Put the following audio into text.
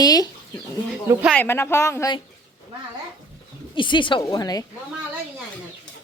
ลูกไผ่มันนะพ้องเฮ้ย มาแล้ว อีซีโซอะไร มาแล้วใหญ่น่ะ.